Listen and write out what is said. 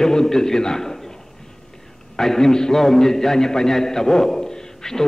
Живут без вина. Одним словом, нельзя не понять того, что